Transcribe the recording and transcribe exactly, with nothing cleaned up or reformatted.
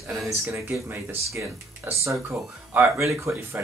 And then it's gonna give me the skin. That's so cool. All right, really quickly, Fred.